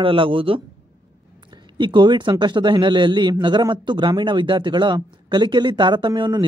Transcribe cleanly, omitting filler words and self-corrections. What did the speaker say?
ಮಾಡಲಾಗುವುದು. ಈ ಕೋವಿಡ್ ಸಂಕಷ್ಟದ ಹಿನ್ನೆಲೆಯಲ್ಲಿ ನಗರ ಮತ್ತು ಗ್ರಾಮೀಣ ವಿದ್ಯಾರ್ಥಿಗಳ ಕಲಿಕೆಯಲ್ಲಿ ತಾರತಮ್ಯವನ್ನು.